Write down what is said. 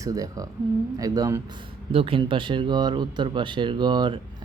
দেখো, একদম দক্ষিণ পাশের ঘর, উত্তর পাশের ঘর।